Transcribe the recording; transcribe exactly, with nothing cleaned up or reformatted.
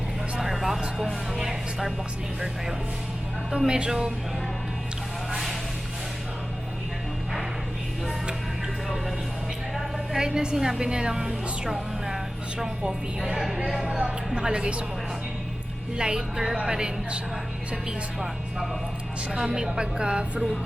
Starbucks kung Starbucks drinker kayo. Ito medyo kahit na sinabi nilang strong na strong coffee yung nakalagay sa mocha, lighter pa rin siya sa taste ko. Saka may pagka-fruity.